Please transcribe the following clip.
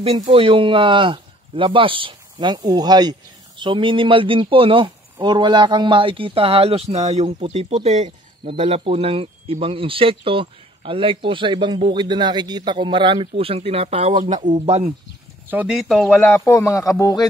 Din po yung labas ng uhay. So minimal din po, no? Or wala kang makikita halos na yung puti-puti na dala po ng ibang insekto. Unlike po sa ibang bukid na nakikita ko, marami po siyang tinatawag na uban. So dito wala po mga kabukid.